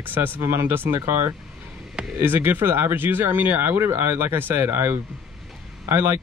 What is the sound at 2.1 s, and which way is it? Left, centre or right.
Speech, right.